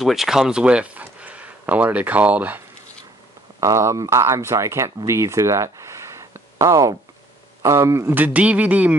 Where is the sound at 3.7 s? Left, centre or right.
Right.